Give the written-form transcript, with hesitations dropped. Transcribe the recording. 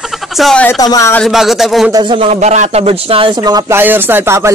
So, eto mga karis, bago tayo pumunta sa mga barata birds natin, sa mga flyers natin,